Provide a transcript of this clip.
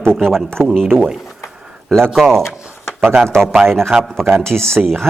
ปลูกในวันพรุ่งนี้ด้วย แล้วก็ประการต่อไปนะครับ ประการที่ 4